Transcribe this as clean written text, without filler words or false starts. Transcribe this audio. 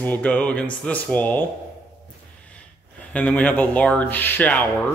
Will go against this wall. And then we have a large shower.